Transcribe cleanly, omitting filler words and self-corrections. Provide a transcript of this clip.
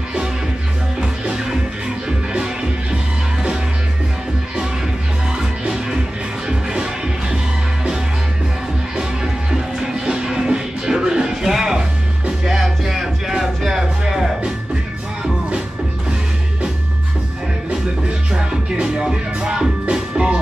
Remember your jab. Jab, jab, jab, jab, jab. I had to flip this track again, y'all.